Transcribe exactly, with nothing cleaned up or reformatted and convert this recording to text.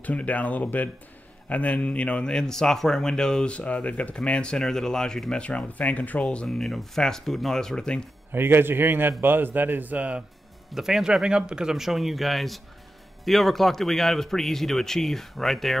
Tune it down a little bit. And then, you know, in the, in the software and Windows, uh, they've got the command center that allows you to mess around with the fan controls and, you know, fast boot and all that sort of thing. Are you guys are hearing that buzz? That is uh, the fans wrapping up because I'm showing you guys the overclock that we got. It was pretty easy to achieve right there.